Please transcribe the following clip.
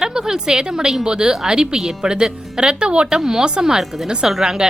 நரம்புகள் சேதமடையும் போது அரிப்பு ஏற்படுது, ரத்த ஓட்டம் மோசமா இருக்குதுன்னு சொல்றாங்க.